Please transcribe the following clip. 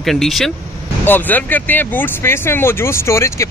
Condition. Observe करते हैं boot space में मौजूद स्टोरेज।